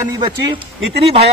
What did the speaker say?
नहीं बची। इतनी भयानक।